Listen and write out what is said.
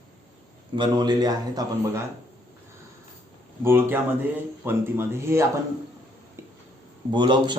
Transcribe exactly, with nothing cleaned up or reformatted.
बनवलेले आहेत. आपण बघा, बोळक्यामध्ये, पंतीमध्ये हे आपण बोलावू.